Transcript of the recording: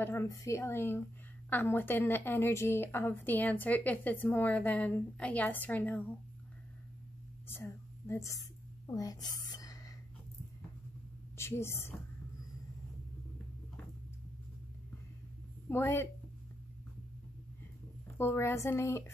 What I'm feeling within the energy of the answer, if it's more than a yes or no. So let's choose what will resonate.